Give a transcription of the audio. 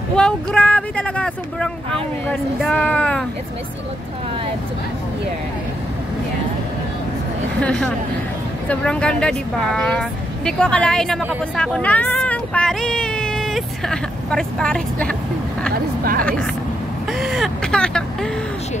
Wow, grabe talaga. Sobrang ang ganda. It's my second time to be here. Yeah. Sobrang ganda, di ba? Hindi ko akalain na makapunta ako ng Paris. Paris, Paris lang. Paris, Paris.